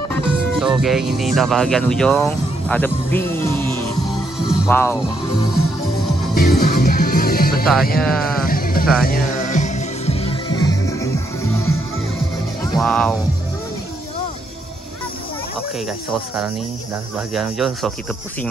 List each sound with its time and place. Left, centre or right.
0.1 s speech: centre
4.4 s music: centre
6.3 s music: left
8.0 s speech: centre
8.5 s music: left; by 11.1 s centre
12.7 s speech: centre
17.3 s speech: centre